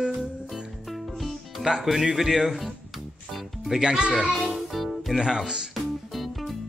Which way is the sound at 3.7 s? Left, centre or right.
Right.